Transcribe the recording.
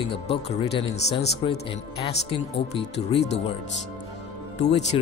A book written in Sanskrit and asking Opi to read the words, to which he